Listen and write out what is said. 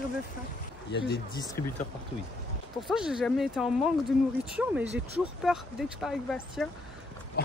De faim. Il y a des distributeurs partout ici. Pourtant, j'ai jamais été en manque de nourriture, mais j'ai toujours peur dès que je pars avec Bastien.